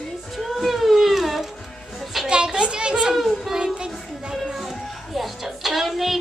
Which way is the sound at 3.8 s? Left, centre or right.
Centre.